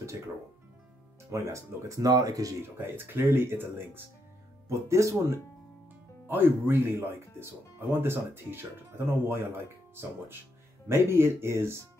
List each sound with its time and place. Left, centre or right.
1.3 s speech: right
2.0 s speech: right
2.6 s speech: right
4.6 s speech: right
6.2 s speech: right
10.9 s speech: right